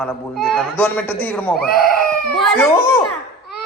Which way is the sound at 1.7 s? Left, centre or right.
Left.